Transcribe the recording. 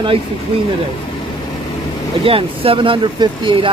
Nice and clean it is. Again, 758